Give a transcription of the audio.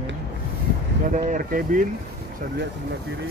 Ini ada air cabin, bisa dilihat sebelah kiri.